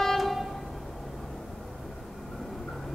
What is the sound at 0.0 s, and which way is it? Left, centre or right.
Train, centre.